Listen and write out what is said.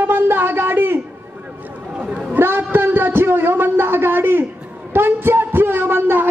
योभन्दा अगाडि राजतन्त्र थियो, योभन्दा अगाडि पञ्चायत थियो, योभन्दा।